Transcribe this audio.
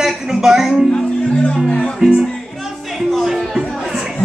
Gonna bite.